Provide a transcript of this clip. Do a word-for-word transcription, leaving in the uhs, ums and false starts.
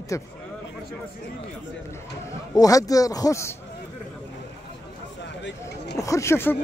وهاد الخس الخرشف.